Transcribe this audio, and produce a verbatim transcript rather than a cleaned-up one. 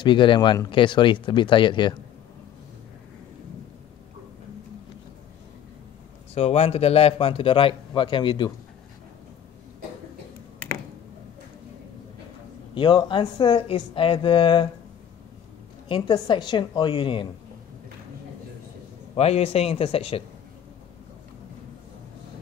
Bigger than one. Okay, sorry, a bit tired here. So one to the left, one to the right. What can we do? Your answer is either intersection or union. Why are you saying intersection?